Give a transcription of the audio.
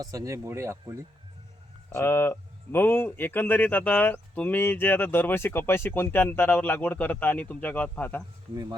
संजय बोडे, अकोली. भाऊ, एकंदरीत आता तुम्ही जे आता दरवर्षी कपाशी कोणत्या अंतरावर लागवड करता आणि तुमच्या गावात पाहता? मी.